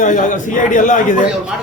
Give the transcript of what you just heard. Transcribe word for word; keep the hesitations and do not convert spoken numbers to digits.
C I D ಎಲ್ಲ ಆಗಿದೆ.